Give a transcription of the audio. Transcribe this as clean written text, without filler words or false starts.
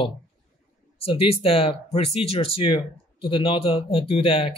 So this is the procedure to do the